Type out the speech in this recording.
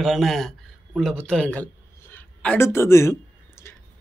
உள்ள புத்தகங்கள். அடுத்தது.